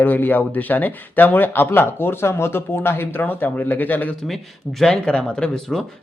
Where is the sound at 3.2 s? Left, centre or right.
Left.